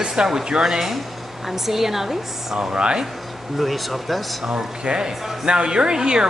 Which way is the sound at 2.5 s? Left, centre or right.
Right.